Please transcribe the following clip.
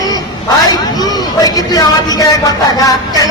ভাই, ওই কি তুই আমার দিকে একবার তাকা। কেন?